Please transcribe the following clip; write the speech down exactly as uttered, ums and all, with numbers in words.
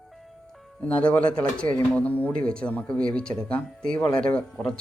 നല്ലപോലെ തിളച്ച് കഴിയുമ്പോൾ ഒന്ന് മൂടി വെച്ച് നമുക്ക് വേവിച്ചെടുക്കാം. തീ വളരെ കുറച്ച്.